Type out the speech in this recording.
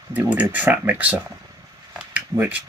the audio track mixer, which